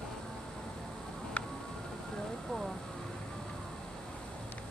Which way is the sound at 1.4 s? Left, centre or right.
Left.